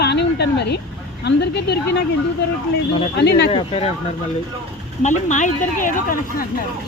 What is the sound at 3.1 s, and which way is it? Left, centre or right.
Speech, left.